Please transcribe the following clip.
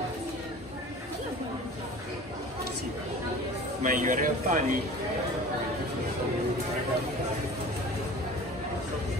Sì, meglio in realtà lì.